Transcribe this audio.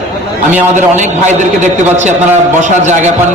আমি আমাদের অনেক ভাইদেরকে দেখতে পাচ্ছি, আপনারা বসার জায়গা পান।